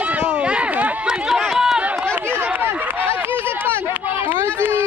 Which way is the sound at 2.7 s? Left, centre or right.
Right.